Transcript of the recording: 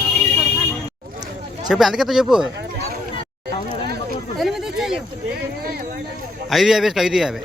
చెప్పు ఎంతకెత్త చెప్పు. 550 550.